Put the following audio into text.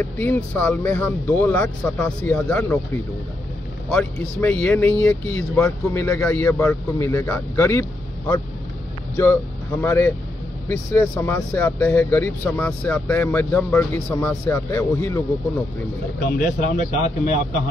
3 साल में हम 2,87,000 नौकरी दूंगा। और इसमें ये नहीं है कि इस वर्ग को मिलेगा, ये वर्ग को मिलेगा। गरीब और जो हमारे पिछड़े समाज से आते हैं, गरीब समाज से आते हैं, मध्यम वर्गीय समाज से आते हैं, वही लोगों को नौकरी मिलेगा। कमलेश राम ने कहा कि मैं आपका।